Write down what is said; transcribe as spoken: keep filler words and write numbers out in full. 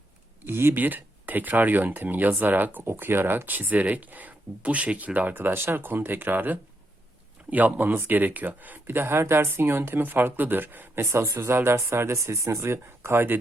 İyi bir tekrar yöntemi yazarak, okuyarak, çizerek bu şekilde arkadaşlar konu tekrarı yapmanız gerekiyor. Bir de her dersin yöntemi farklıdır. Mesela sözel derslerde sesinizi kaydedip